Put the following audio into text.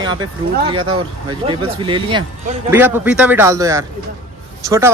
यहाँ पे फ्रूट लिया था और वेजिटेबल्स भी ले लिए हैं। भैया पपीता भी डाल दो यार, छोटा।